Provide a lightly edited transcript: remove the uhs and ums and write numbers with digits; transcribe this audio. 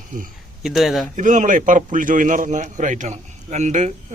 ഇത് ഏതാ? ഇത് നമ്മളെ പർപ്പിൾ ജോയ് എന്ന് പറഞ്ഞ ഒരു ഐറ്റാണ്. രണ്ട്